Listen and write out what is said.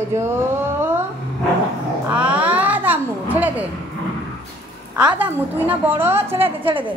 আদামু ছেড়ে দে, আদামু তুই না বড়, ছেড়ে দে, ছেড়ে দে।